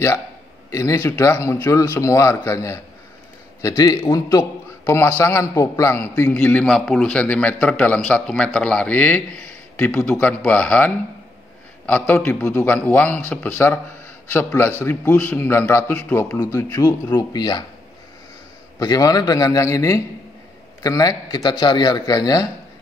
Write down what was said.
Ya, ini sudah muncul semua harganya. Jadi untuk pemasangan boplang tinggi 50 cm dalam 1 meter lari dibutuhkan bahan atau dibutuhkan uang sebesar Rp11.927. Bagaimana dengan yang ini? Kenek, kita cari harganya.